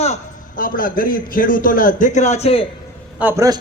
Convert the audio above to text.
આપણા ગરીબ ખેડૂતોના દીકરા છે. આ ભ્રષ્ટ.